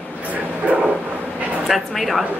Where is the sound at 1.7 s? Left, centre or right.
Centre.